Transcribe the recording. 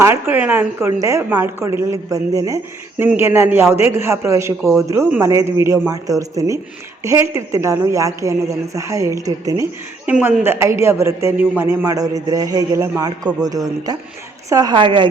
ಮಾಡ್ಕೊಳ್ಳೋಣ ಅಂದ್ಕೊಂಡೆ, ಮಾಡ್ಕೊಂಡಿಲ್ಲ, ಇಲ್ಲಿಗೆ ಬಂದೇನೆ. ನಿಮಗೆ ನಾನು ಯಾವುದೇ ಗೃಹ ಪ್ರವೇಶಕ್ಕೆ ಹೋದರೂ ಮನೆಯದು ವೀಡಿಯೋ ಮಾಡಿ ತೋರಿಸ್ತೀನಿ. ಹೇಳ್ತಿರ್ತೀನಿ ನಾನು ಯಾಕೆ ಅನ್ನೋದನ್ನು ಸಹ ಹೇಳ್ತಿರ್ತೀನಿ. ನಿಮ್ಗೊಂದು ಐಡಿಯಾ ಬರುತ್ತೆ, ನೀವು ಮನೆ ಮಾಡೋರಿದ್ದರೆ ಹೇಗೆಲ್ಲ ಮಾಡ್ಕೋಬೋದು ಅಂತ. ಸೊ ಹಾಗಾಗಿ.